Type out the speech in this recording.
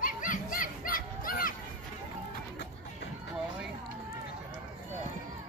Chloe.